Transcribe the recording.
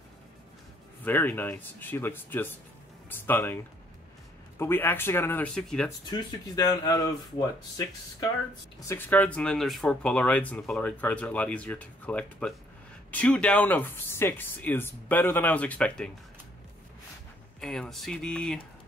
Very nice. She looks just stunning. But we actually got another Tsukki. That's 2 Tsukkis down out of, what, 6 cards? 6 cards, and then there's 4 Polaroids, and the Polaroid cards are a lot easier to collect, but 2 down of 6 is better than I was expecting. And the CD.